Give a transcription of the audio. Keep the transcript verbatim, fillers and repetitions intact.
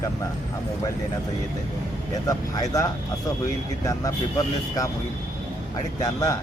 त्यांना हा मोबाईल देण्याचा येत आहे. याचा फायदा असं होईल की त्यांना पेपरलेस काम होईल आणि त्यांना.